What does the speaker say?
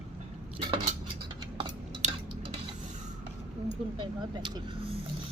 เจ๋งมาก ลงทุนไป180